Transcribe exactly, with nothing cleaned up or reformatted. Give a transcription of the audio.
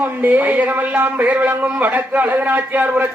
உண்டு. வையகமெல்லாம் பெயர் விளங்கும் வடக்கு அழகுநாச்சியார்.